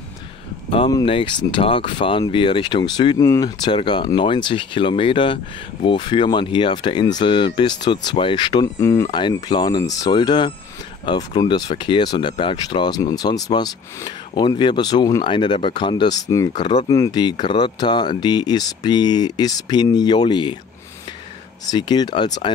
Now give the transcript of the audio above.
Am nächsten Tag fahren wir Richtung Süden, ca. 90 Kilometer, wofür man hier auf der Insel bis zu 2 Stunden einplanen sollte, aufgrund des Verkehrs und der Bergstraßen und sonst was. Und wir besuchen eine der bekanntesten Grotten, die Grotta di Spinolivi. Sie gilt als